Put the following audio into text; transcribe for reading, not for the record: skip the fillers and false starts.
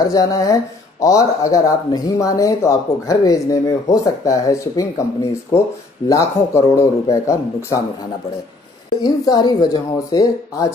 जाना है और अगर आप नहीं माने तो आपको घर भेजने में हो सकता है शिपिंग कंपनीज को लाखों करोड़ों रुपए का नुकसान उठाना पड़े। तो इन सारी वजहों से आज।